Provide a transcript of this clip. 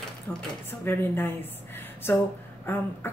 Okay, so very nice. So,